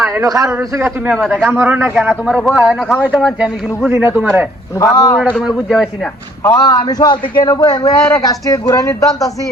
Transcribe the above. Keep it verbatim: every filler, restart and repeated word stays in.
এনো খারো রয়েছে তুমি আমাদের কাম হরো না কেন? তোমার বয় এনো খাওয়াইতে মানছি, আমি কিন্তু বুঝি না তোমারে, কোনো বাপ তোমার বুঝতে পারছি না। হ্যাঁ, আমি সকাল থেকে নেবো, এরে গাছটি ঘুরানির দান্তাছি।